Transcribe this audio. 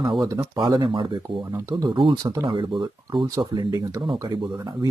ನಾವು ಅದನ್ನ ಪಾಲನೆ ಮಾಡಬೇಕು ಅನ್ನೋಂಥ ಒಂದು ರೂಲ್ಸ್ ಅಂತ ನಾವು ಹೇಳ್ಬೋದು. Rules of lending ಅಂತ ನಾವು ಕರಿಬೋದು ಅದನ್ನ.